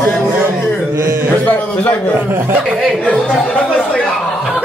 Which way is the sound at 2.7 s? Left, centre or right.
Centre.